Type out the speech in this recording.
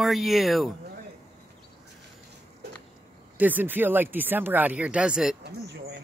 Are you? Doesn't feel like December out here, does it? I'm enjoying.